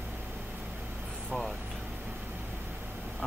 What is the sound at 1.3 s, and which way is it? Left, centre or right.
Vehicle, centre.